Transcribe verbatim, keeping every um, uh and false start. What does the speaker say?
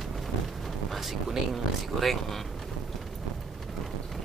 Nasi kuning, nasi goreng.